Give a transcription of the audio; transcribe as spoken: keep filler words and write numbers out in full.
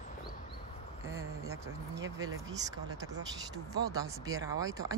Jak to nie wylewisko, ale tak zawsze się tu woda zbierała i to ani